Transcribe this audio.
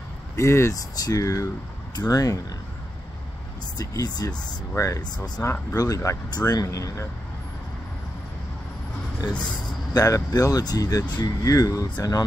is to dream. It's the easiest way. So it's not really like dreaming. It's that ability that you use, and I'm